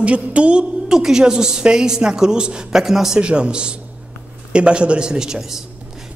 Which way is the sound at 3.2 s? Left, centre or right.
Right.